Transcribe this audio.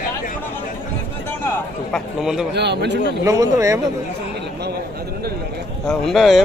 నువ్వు ముందు, నువ్వు ముందు ఏమన్నా ఉండ.